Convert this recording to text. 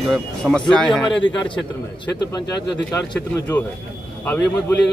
जो समस्याएं हैं हमारे अधिकार क्षेत्र में, क्षेत्र पंचायत के अधिकार क्षेत्र में जो है, अब ये मत बोलिएगा।